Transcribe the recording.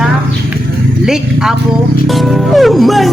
Lake Apo. Oh my.